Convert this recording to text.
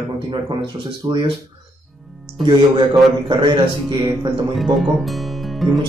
Continuar con nuestros estudios. Yo ya voy a acabar mi carrera, así que falta muy poco. Y muchas